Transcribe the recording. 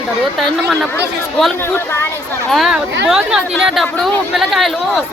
తినమన్నప్పుడు వాళ్ళకి భోజనాలు తినేటప్పుడు పిల్లకాయలు.